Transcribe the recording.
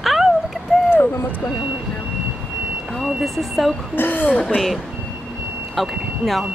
Oh, look at this. Tell them what's going on right now. Oh, this is so cool. Wait. Okay, no.